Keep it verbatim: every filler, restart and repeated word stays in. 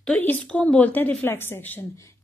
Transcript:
तो इसको हम बोलते हैं रिफ्लेक्स एक्शन।